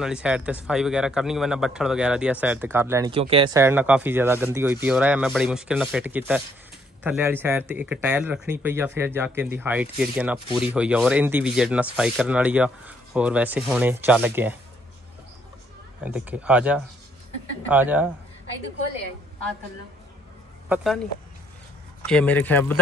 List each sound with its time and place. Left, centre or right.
0.0 s speech: centre
16.0 s speech: centre
20.6 s speech: centre